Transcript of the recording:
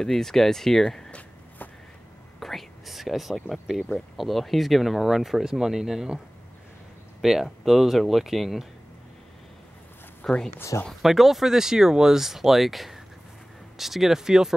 These guys here. Great. This guy's like my favorite, although he's giving him a run for his money now. But yeah, those are looking great. So my goal for this year was like just to get a feel for